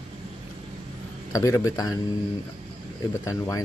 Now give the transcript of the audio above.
Tapi ribetan wine.